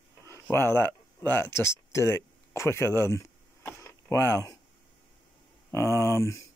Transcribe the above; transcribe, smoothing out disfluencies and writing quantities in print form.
Wow, that just did it quicker than, wow.